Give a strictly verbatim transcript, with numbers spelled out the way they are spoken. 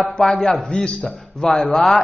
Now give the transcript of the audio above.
Pague à vista. Vai lá.